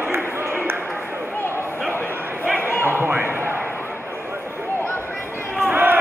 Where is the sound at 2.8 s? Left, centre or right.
Right.